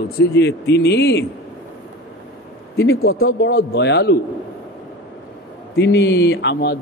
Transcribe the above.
বলছে যে তিনি কত বড় দয়ালু, তিনি আমাদের।